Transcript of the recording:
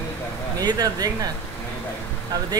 मेरी तरफ देखना। नहीं भाई। अब देख।